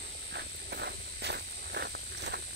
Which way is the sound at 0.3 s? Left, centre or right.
Right.